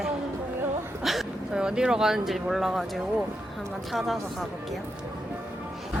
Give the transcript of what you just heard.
저희 어디로 가는지 몰라가지고 한번 찾아서 가볼게요.